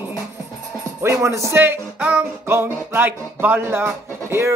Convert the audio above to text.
What you wanna say? I'm going like Bala. Here.